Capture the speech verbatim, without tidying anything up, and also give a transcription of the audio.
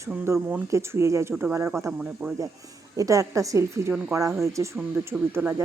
সুন্দর মনকে ছুঁয়ে যায়, ছোটোবেলার কথা মনে পড়ে যায়। এটা একটা সেলফি জোন করা হয়েছে, সুন্দর ছবি তোলা যায়।